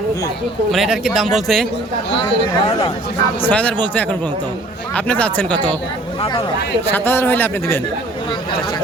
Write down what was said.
মানে এটার কি দাম বলছে? 6000 বলছে এখন পর্যন্ত। আপনি চাচ্ছেন কত? 7000 হইলে আপনি দিবেন।